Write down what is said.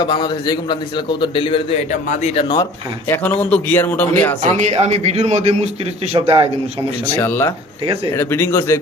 বাংলাদেশে যে কোনো প্রান্তে ছিল কবুতর ডেলিভারি দিয়ে, এটা মাদি, এটা নর। হ্যাঁ। এখনো কিন্তু গিয়ার মোটামুটি আছে। আমি ভিডিওর মধ্যে মুস্তি টুস্তি সব দেখাই দেবো, সমস্যা নাই। ইনশাআল্লাহ। ঠিক আছে। এটা ব্রিডিং করছে।